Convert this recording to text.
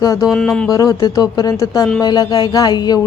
2 number होते तोपर्यंत तन्मयला काय घाई एवढी.